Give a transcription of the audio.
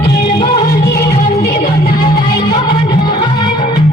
বলি মন দিব না তাই কখনো হয়।